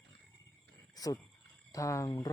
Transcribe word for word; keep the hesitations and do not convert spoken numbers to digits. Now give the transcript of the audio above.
สุดทาง